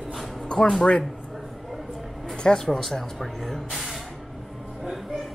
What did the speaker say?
Cornbread casserole sounds pretty good.